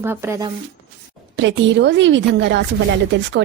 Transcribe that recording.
శుభప్రదం. ప్రతిరోజు ఈ విధంగా రాశి ఫలాలు తెలుసుకోవడం.